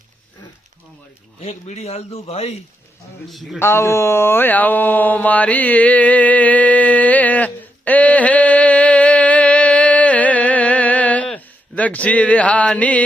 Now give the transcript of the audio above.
એક બીડી હાલ દઉં ભાઈ. આવો આવો મારી એ દક્ષિણ હાની.